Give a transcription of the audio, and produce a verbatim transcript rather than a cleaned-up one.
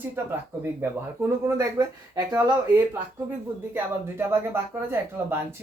প্রাক্ষবিক ব্যবহার। কোনো কোনো দেখবে একটা হলো এই প্রাক্ষবিক বুদ্ধিকে আবার দুইটা ভাগে ভাগ করা যায়, একটা হলো বাঞ্ছিত।